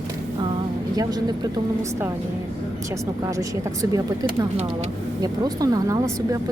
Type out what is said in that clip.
Я вже не в притомному стані, чесно кажучи, я так собі апетит нагнала. Я просто нагнала собі апетит.